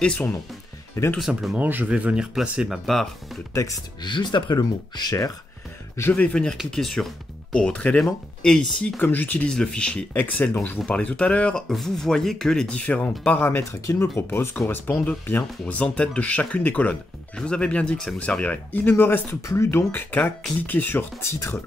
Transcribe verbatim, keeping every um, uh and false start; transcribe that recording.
Et son nom. Et bien tout simplement, je vais venir placer ma barre de texte juste après le mot cher. Je vais venir cliquer sur Autre élément. Et ici, comme j'utilise le fichier Excel dont je vous parlais tout à l'heure, vous voyez que les différents paramètres qu'il me propose correspondent bien aux entêtes de chacune des colonnes. Je vous avais bien dit que ça nous servirait. Il ne me reste plus donc qu'à cliquer sur titre.